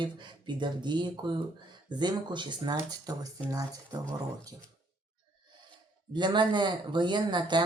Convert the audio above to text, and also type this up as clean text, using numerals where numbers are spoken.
Під Авдіївкою взимку 16-17 років. Для мене воєнна тема.